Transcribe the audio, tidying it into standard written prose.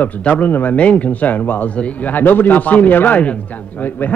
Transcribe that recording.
Up to Dublin, and my main concern was that nobody would see me arriving. Right? We